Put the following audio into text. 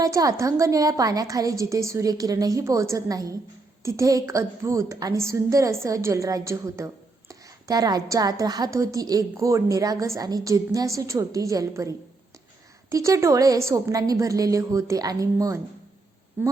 अथांग निळ्या पाण्याखाली जिथे सूर्यकिरणही पोहोचत नाही, तिथे एक अद्भुत आणि सुंदर असं जलराज्य होतं. त्या राज्यात राहत होती एक गोड, निरागस आणि जिज्ञासू छोटी जलपरी. तिचे डोळे स्वप्नांनी भरलेले होते आणि मन.